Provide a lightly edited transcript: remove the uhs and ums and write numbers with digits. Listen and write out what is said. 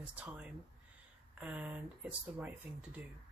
This time, and it's the right thing to do.